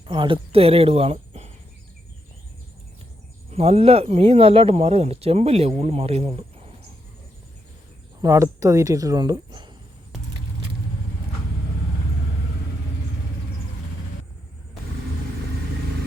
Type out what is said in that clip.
അടുത്ത ഇര ഇടുവാണ്. നല്ല മീൻ നല്ലതായിട്ട് മറിയുന്നുണ്ട്. ചെമ്പല്ലേ കൂടുതൽ മറിയുന്നുണ്ട്. നമ്മൾ അടുത്ത തീറ്റ ഇട്ടിട്ടുണ്ട്.